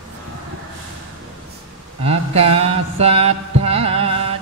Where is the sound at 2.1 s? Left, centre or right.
Centre.